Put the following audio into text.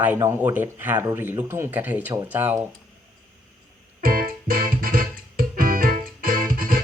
น้องโอเด็ต ฮารุรีลูกทุ่งกะเทยโชว์เจ้า